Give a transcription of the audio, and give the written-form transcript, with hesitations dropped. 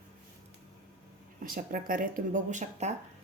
अशा प्रकारे तुम्ही बघू शकता.